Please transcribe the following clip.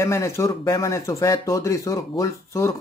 बेमाने सुर्ख, बेमाने सफ़ेद, तोदरी सुर्ख, गुल सुर्ख।